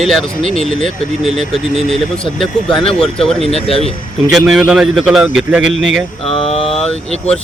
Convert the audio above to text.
नेले, असं नाही नेलेले, कधी नेले कधी नाही नेले, पण सध्या खूप घाण वरच्यावर नेण्यात यावी. तुमच्या निवेदनाची दखल घेतल्या गेली नाही काय? एक वर्ष.